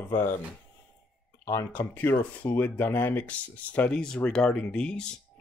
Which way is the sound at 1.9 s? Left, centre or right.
Left.